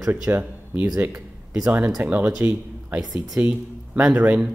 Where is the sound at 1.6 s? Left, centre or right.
Right.